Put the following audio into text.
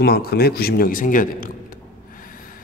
만큼의 구심력이 생겨야 되는 겁니다.